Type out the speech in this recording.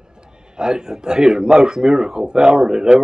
He's the most musical fellow that ever